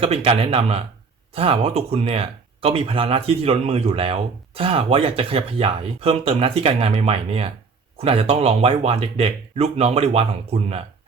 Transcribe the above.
ก็เป็นการแนะนำนะถ้าหากว่าตัวคุณเนี่ยก็มีภาระหน้าที่ที่ล้นมืออยู่แล้ว ถ้าหากว่าอยากจะขยับขยายเพิ่มเติมหน้าที่การงานใหม่ๆเนี่ย คุณอาจจะต้องลองไหว้วานเด็กๆ ลูกน้องบริวารของคุณนะ